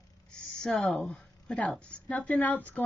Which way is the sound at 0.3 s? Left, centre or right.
Centre.